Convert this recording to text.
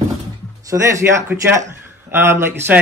So there's the Aquajet. Like you say,